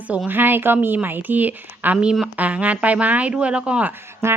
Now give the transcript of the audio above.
ส่งให้ก็มีไหมที่มีงานปลายไม้ด้วยแล้วก็งาน